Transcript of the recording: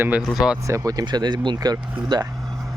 Вигружатися, а потім ще десь бункер буде.